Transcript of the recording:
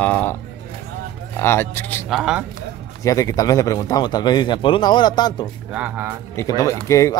Ajá. Fíjate que tal vez le preguntamos, tal vez dicen, por una hora tanto. Ajá. Y que, no, que